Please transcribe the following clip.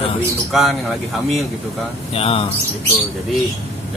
Beli indukan yang lagi hamil gitu kan. Ya. Gitu. Jadi.